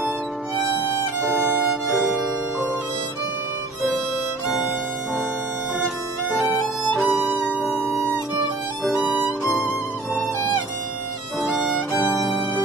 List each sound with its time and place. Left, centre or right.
1.7 s music: centre
7.1 s music: centre
9.0 s music: right
9.5 s music: centre
11.4 s violin: centre
12.1 s music: centre